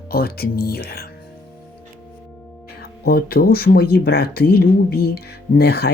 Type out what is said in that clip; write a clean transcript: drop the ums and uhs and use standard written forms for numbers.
от мира. Отож, мої брати любі, нехай